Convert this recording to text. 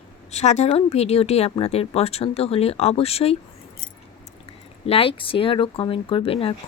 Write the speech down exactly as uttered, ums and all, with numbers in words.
সাধারণ ভিডিওটি আপনাদের পছন্দ হলে অবশ্যই লাইক, শেয়ার ও কমেন্ট করবেন। আর।